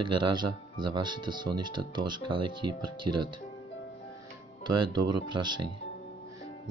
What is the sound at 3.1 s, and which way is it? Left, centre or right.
Speech, right.